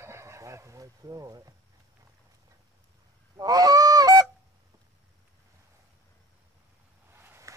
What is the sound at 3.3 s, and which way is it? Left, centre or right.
Goose, right.